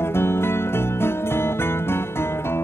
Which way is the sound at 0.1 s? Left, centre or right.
Left.